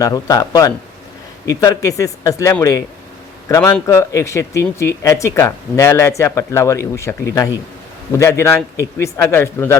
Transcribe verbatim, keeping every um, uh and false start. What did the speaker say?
होता, पण इतर केसेस असल्यामुळे क्रमांक एकशे तीनची याचिका न्यायालयाच्या पटलावर येऊ शकली नाही. उद्या दिनांक एकवीस ऑगस्ट दोन हजार.